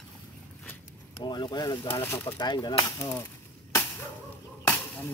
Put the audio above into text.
Kung ano kaya, naghahanap ng pagkain, gano'n. Oo.